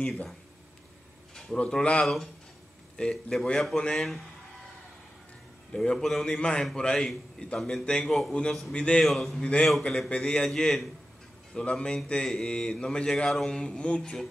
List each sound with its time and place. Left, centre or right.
1.3 s speech: centre
5.7 s speech: centre
8.7 s a man's voice: centre
9.0 s speech: centre
9.4 s speech: centre